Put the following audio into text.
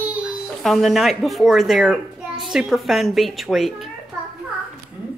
On the night before their super fun beach week.